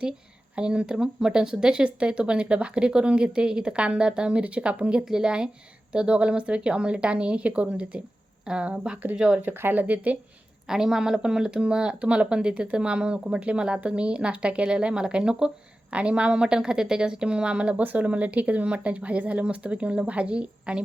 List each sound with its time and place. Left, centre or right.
0.5 s speech: right
9.4 s speech: right
10.7 s speech: centre